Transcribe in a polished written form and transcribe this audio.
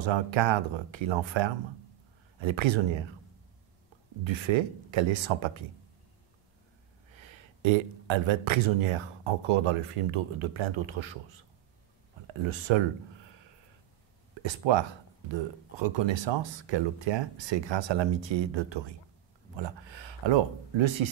Un cadre qui l'enferme, elle est prisonnière du fait qu'elle est sans papier. Et elle va être prisonnière encore dans le film de plein d'autres choses. Voilà. Le seul espoir de reconnaissance qu'elle obtient, c'est grâce à l'amitié de Tori. Voilà. Alors, le